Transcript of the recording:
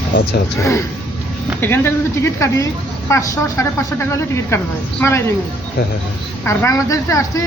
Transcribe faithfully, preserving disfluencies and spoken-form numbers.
আচ্ছা আচ্ছা। এখান থেকে যদি টিকিট কাটি পাঁচশো সাড়ে পাঁচশো টাকা হলে টিকিট কাটা হয় মালাই রিঙ্গিত। হ্যাঁ হ্যাঁ হ্যাঁ। আর বাংলাদেশে আসতে।